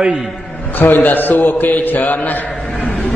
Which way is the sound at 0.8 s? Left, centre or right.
Left.